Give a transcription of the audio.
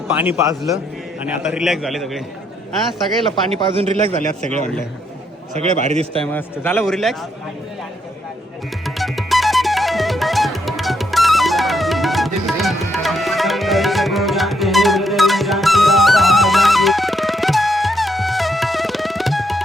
पाणी पाजलं आणि आता रिलॅक्स झाले सगळे. हा, सगळ्याला पाणी पाजून रिलॅक्स झाले आज सगळे. म्हणलं सगळे भारी दिसत आहे, मस्त झालं रिलॅक्स.